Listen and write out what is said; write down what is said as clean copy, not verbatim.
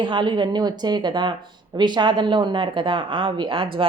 ఇవన్నీ వచ్చాయి కదా, విషాదంలో ఉన్నారు కదా, ఆ జ్వరం.